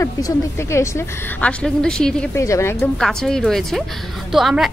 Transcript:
পিছন দিক থেকে আসলে কিন্তু সিঁড়ি থেকে পেয়ে যাবেন, একদম কাছেই রয়েছে। তো আমরা